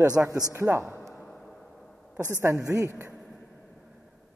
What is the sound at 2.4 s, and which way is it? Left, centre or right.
Speech, right.